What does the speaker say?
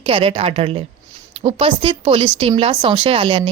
Crate आढळले. उपस्थित police टीमला संशय आल्याने.